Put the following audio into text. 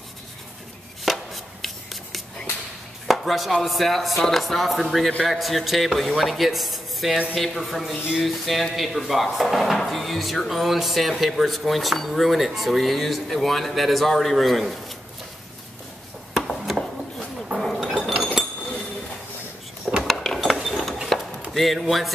Brush all the sawdust off and bring it back to your table. You want to get sandpaper from the used sandpaper box. If you use your own sandpaper, it's going to ruin it. So you use one that is already ruined. Then once